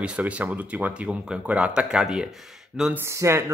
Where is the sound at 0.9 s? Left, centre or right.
Right.